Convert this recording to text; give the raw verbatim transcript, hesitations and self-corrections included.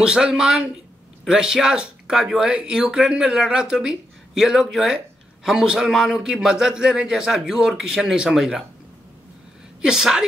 मुसलमान रशिया का जो है यूक्रेन में लड़ रहा तो भी ये लोग जो है हम मुसलमानों की मदद ले रहे हैं, जैसा जू और क्रिश्चियन नहीं समझ रहा। ये सारी।